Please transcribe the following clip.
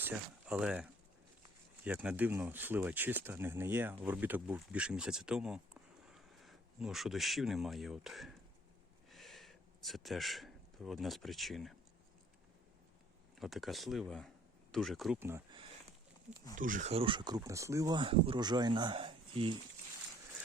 Але, як не дивно, слива чиста, не гниє. Обробіток був більше місяця тому. Ну, що дощів немає, от це теж одна з причин. Отака слива, дуже крупна, дуже хороша крупна слива, урожайна. І